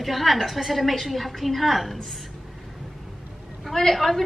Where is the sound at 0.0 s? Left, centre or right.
Centre.